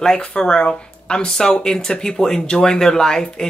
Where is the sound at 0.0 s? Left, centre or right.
Centre.